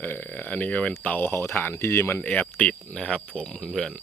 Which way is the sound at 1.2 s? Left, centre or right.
Left.